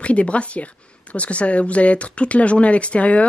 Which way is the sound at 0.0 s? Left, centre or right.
Left.